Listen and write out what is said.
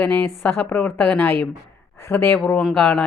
സഹപ്രവർത്തകനായും ഹൃദയപൂർവ്വം കാണാൻ.